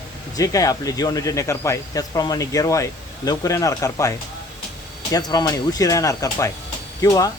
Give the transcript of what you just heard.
जे काय आपले जीवाणूजन्य करपा आहे, त्याचप्रमाणे गेरवा आहे, लवकर येणार करपा आहे, त्याचप्रमाणे उशीर येणार करपा आहे किंवा.